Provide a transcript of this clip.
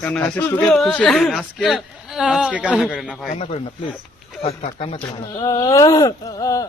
কান্না আছে, সুখের খুশির দিন আজকে, আজকে কান্না করেন না ভাই। কান্না করেন না প্লিজ, থাক থাক, কান্না করেন না।